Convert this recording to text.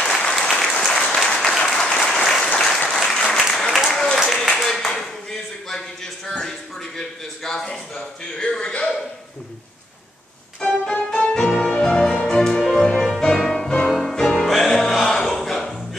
Now, not only can he play beautiful music like you just heard, he's pretty good at this gospel stuff too. Here we go. Well, I woke up.